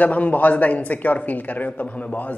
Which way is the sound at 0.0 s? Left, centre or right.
Left.